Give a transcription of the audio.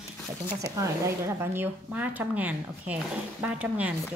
Và chúng ta sẽ coi ở đây đó là bao nhiêu? 300 ngàn. Ok, 300 ngàn.